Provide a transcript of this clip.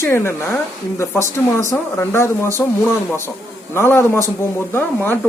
விஷயம் என்னன்னா, இந்த ஃபர்ஸ்ட் மாசம், ரெண்டாவது மாசம், மூணாவது மாசம், நாலாவது மாசம் போகும்போது தான் மாட்டு.